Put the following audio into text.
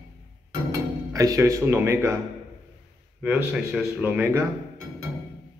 Això és un omega. Veus? Això és l'omega.